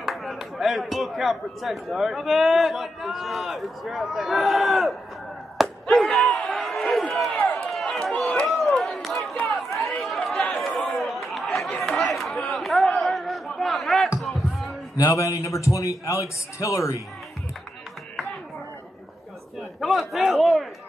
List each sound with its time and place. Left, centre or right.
0.0 s speech: centre
5.6 s a sound: centre
6.1 s battle cry: centre
6.5 s crowd: centre
7.7 s run: centre
8.5 s a sound: centre
10.0 s chatter: centre
10.7 s chatter: left
11.0 s chatter: centre
11.8 s a sound: centre
15.0 s a man's voice: left
19.8 s a sound: centre